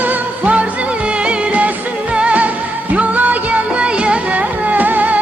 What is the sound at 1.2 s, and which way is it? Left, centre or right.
Music, right.